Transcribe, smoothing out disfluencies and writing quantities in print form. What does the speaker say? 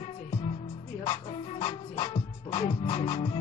فيها تغصيتي بغيتي.